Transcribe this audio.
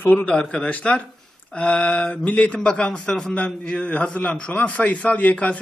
Soru da arkadaşlar Milli Eğitim Bakanlığı tarafından hazırlanmış olan sayısal YKS.